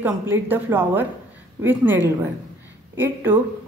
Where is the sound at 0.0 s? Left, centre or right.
Centre.